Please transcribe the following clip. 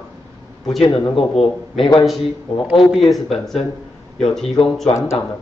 不见得能够播，没关系，我们 OBS 本身有提供转档的。